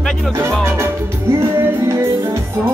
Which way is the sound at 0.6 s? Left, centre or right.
Right.